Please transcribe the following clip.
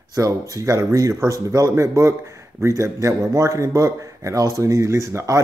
So you got to read a personal development book, read that network marketing book, and also you need to listen to